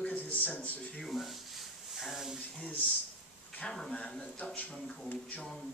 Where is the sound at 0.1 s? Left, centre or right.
Left.